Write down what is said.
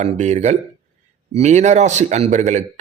காண்பீர்கள். மீனராசி அன்பர்களுக்கு.